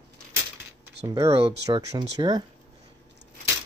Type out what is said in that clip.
Some barrel obstructions here.